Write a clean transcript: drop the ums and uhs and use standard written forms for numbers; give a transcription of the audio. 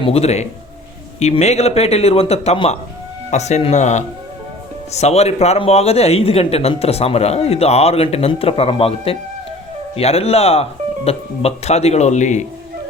ಮುಗಿದ್ರೆ ಈ ಮೇಗಲಪೇಟೆಯಲ್ಲಿರುವಂಥ ತಮ್ಮ ಹಸೆನ್ನ ಸವಾರಿ ಪ್ರಾರಂಭವಾಗದೆ 5 ಗಂಟೆ ನಂತರ ಸಾಮರ, ಇದು 6 ಗಂಟೆ ನಂತರ ಪ್ರಾರಂಭ ಆಗುತ್ತೆ. ಯಾರೆಲ್ಲ ಭಕ್ತಾದಿಗಳು ಅಲ್ಲಿ.